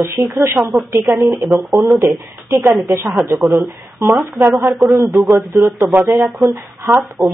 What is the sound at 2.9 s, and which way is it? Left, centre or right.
Speech, right.